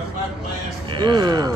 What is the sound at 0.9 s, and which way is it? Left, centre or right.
Speech, centre.